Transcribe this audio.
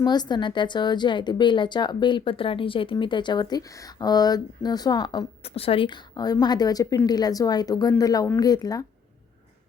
मस्त ना त्याचं जे आहे ते बेलाच्या बेलपत्राने जे आहे ते मी त्याच्यावरती सॉरी, महादेवाच्या पिंडीला जो आहे तो गंध लावून घेतला.